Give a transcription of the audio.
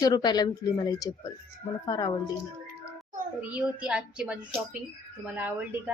100 रुपयाला भेटली मला ही चप्पल. मला फार आवडली ही. तर ही होती आजची माझी शॉपिंग. तुम्हाला आवडली का?